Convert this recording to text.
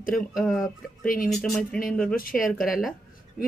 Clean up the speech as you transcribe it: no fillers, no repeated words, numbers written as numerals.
प्रेमी मित्रमैत्रिणींबरोबर शेअर करायला.